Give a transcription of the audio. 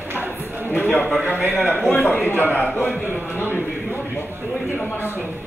Ultima pergamena, la Confartigianato. Ultimo, ma non ultimo. Ultimo, ma non ultimo.